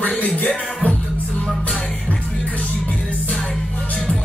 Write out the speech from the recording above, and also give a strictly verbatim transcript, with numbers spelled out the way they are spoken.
Really get. Walked up to my right, asked me could she get inside. She.